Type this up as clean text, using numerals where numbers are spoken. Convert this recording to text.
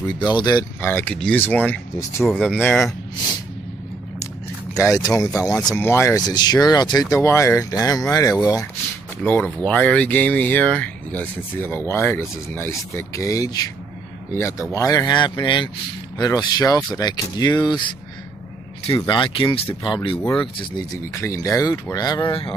Rebuild it. I could use one. There's two of them there. Guy told me if I want some wire, I said, sure, I'll take the wire. Damn right I will. Load of wire he gave me here. You guys can see all the wire. This is nice thick gauge. We got the wire happening. Little shelf that I could use. Two vacuums that probably work. Just need to be cleaned out, whatever.